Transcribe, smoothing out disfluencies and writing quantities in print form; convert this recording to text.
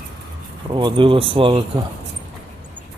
Проводили Славика.